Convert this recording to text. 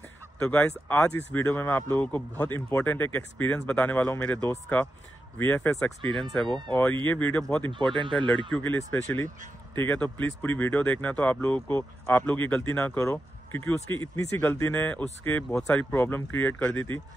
तो गाइस आज इस वीडियो में मैं आप लोगों को बहुत इंपॉर्टेंट एक एक्सपीरियंस बताने वाला हूँ मेरे दोस्त का, VFS experience है वो। और ये वीडियो बहुत इंपॉर्टेंट है लड़कियों के लिए स्पेशली, ठीक है। तो प्लीज़ पूरी वीडियो देखना, तो आप लोग ये गलती ना करो, क्योंकि उसकी इतनी सी गलती ने उसके बहुत सारी प्रॉब्लम क्रिएट कर दी थी।